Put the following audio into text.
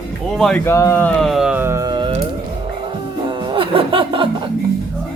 Oh my god.